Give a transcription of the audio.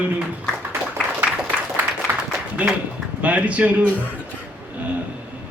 അത് ഭാരിച്ച ഒരു.